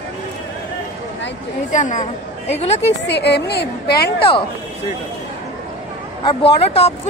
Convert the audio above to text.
এটা না, এগুলো কি এমনি প্যান্ট? আর বড় টপগুলো।